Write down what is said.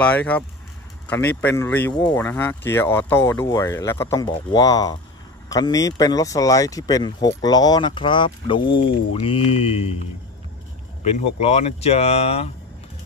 ไลด์ครับ คันนี้เป็นรีโวนะฮะเกียร์ออโต้ด้วย แล้วก็ต้องบอกว่า คันนี้เป็นรถสไลด์ที่เป็น 6 ล้อนะครับ ดูนี่ เป็น 6 ล้อนะจ๊ะ